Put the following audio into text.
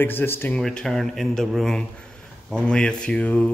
Existing return in the room, only a few